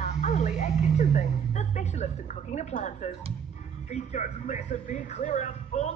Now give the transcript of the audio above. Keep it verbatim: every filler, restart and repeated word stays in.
Only at Kitchen Things, the specialist in cooking appliances. Heathcote's massive beer clear out on.